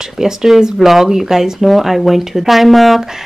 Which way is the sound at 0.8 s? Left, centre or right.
Centre.